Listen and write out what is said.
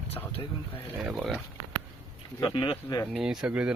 चावतोय कोण काय? हे बघा, आणि सगळेजण.